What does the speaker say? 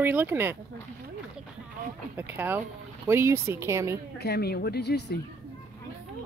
Are you looking at? A cow? What do you see, Cammy? Cammy, what did you see?